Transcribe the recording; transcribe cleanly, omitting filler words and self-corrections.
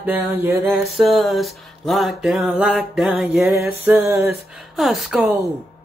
Down, yeah, that's us. Lockdown, lockdown, yeah, that's us. Let's go.